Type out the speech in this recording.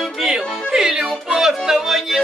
Любил, и любовь того не.